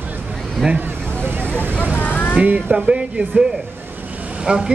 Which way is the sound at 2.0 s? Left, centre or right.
Left.